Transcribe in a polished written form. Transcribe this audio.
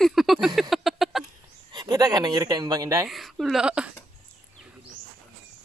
Kita ka nang Erika Embang, Inday? Wala.